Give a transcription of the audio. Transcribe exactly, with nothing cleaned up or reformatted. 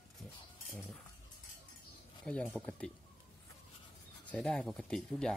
นี่ตรงนี้ ก็ยังปกติ ใช้ได้ปกติทุกอย่าง